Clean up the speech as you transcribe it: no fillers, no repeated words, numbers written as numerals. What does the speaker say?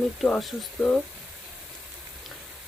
একটু অসুস্থ।